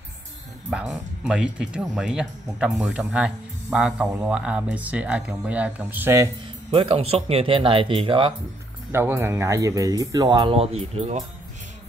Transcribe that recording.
Bản Mỹ, thị trường Mỹ nha, 110 120, ba cầu loa ABC, A B A C. Với công suất như thế này thì các bác đâu có ngần ngại gì về ghép loa, loa gì nữa các bác.